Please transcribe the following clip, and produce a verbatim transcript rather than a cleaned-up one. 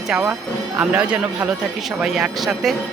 চাওয়া, আমরাও যেন ভালো থাকি সবাই একসাথে।